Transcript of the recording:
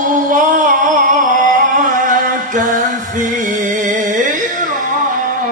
Allaha katsira.